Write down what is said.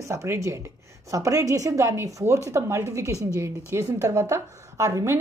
Separate చేయండి. Separate చేసి దాన్ని 4 చేత మల్టిప్లికేషన్ చేయండి. చేసిన తర్వాత ఆ రిమైనింగ్